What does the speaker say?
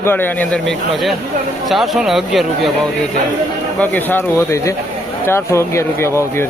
ગાડી આની અંદર મિક્સમાં છે. 411 રૂપિયા ભાવ થયો છે. બાકી સારું હોતે છે. 411 રૂપિયા ભાવ થયો.